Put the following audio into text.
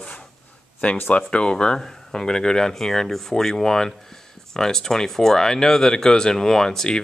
Things left over. I'm going to go down here and do 41 minus 24. I know that it goes in once, even.